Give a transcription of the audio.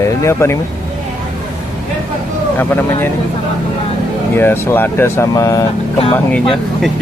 Ini apa nih? Apa namanya ini? Ya, selada sama kemanginya.